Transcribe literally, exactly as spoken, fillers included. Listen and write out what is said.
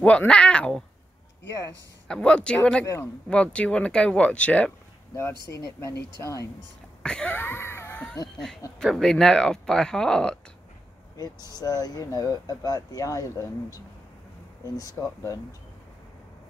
What now? Yes. That What do you want to? film. Well, do you want to go watch it? No, I've seen it many times. Probably know it off by heart. It's, uh, you know, about the island in Scotland.